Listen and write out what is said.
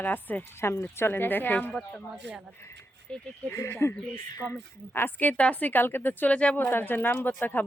আছে সামনে, চলেন দেখাই। আম ভর্তা মজাই আলাদা। কে কে খেতে চান প্লিজ কমেন্ট। আজকেই তো আসি, কালকে তো চলে যাবো, তার জন্য আম ভর্তা খাবো।